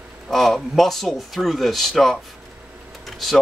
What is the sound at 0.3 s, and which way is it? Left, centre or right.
Speech, centre.